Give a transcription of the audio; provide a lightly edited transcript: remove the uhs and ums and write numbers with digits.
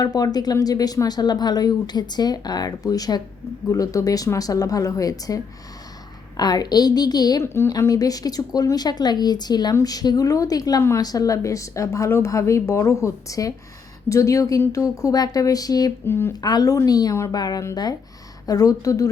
পর দেখলাম যে বেশ মাশাআল্লাহ ভালোই উঠেছে, আর পুঁই শাকগুলো তো বেশ মাশাআল্লাহ ভালো হয়েছে। আর এই দিকে আমি বেশ কিছু কলমি শাক লাগিয়েছিলাম, সেগুলোও দেখলাম মাশাআল্লাহ বেশ ভালোভাবেই বড় হচ্ছে। যদিও কিন্তু খুব একটা বেশি আলো নেই আমার বারান্দায়, রোদ তো দূরে।